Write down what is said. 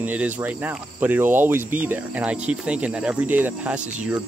It is right now, but it'll always be there. And I keep thinking that every day that passes, you're